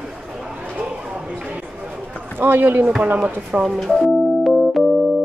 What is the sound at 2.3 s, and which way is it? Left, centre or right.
Speech, right.